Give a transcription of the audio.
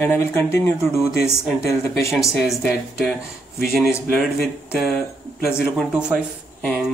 And I will continue to do this until the patient says that vision is blurred with plus 0.25 and